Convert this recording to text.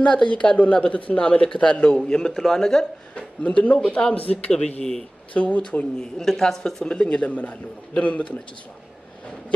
ጠይቃለሁና በትህትና አመለክታለሁ የምትለዋ ነገር ምንድነው? በጣም ዝቅ ብዬ ትሁት ሆኜ እንድታስፈጽምልኝ እለምናለሁ ነው። ልምምጥ ነች እሷ።